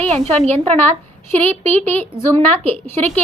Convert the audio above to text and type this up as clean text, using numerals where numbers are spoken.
यांच्या नियंत्रणात Shri PT Jumnake, Shri K.